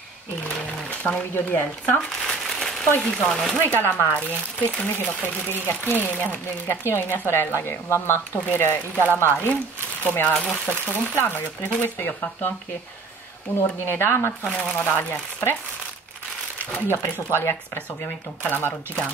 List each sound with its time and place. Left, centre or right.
0.8 s a sound: centre
1.3 s speech: left
2.2 s crumpling: centre
3.0 s speech: centre
3.6 s speech: left
5.2 s speech: left
10.0 s speech: left
13.6 s speech: left
16.5 s speech: left
16.9 s speech: left